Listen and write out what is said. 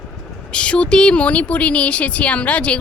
সুতি মণিপুরি নিয়ে এসেছি আমরা।